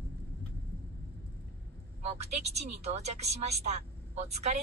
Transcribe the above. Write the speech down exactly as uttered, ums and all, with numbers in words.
目的地に到着しました。お疲れ。